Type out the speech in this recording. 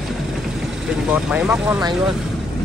Bình bọt máy móc ngon lành luôn.